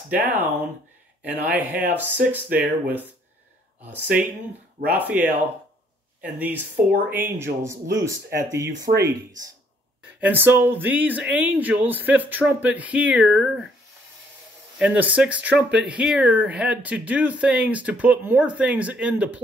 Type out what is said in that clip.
Down, and I have six there with Satan, Raphael, and these four angels loosed at the Euphrates. And so these angels, fifth trumpet here and the sixth trumpet here, had to do things to put more things into